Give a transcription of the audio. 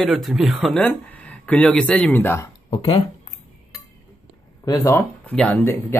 들면은 근력이 세집니다. 오케이? 그래서 그게